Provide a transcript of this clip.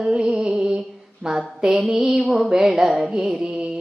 ಮತ್ತೆ ನೀವು ಬೆಳಗಿರಿ.